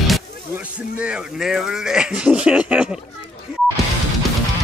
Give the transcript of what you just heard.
What's the never.